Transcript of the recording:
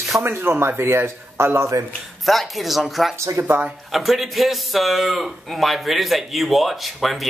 Commented on my videos. I love him. That kid is on crack, say goodbye. I'm pretty pissed, so my videos that you watch won't be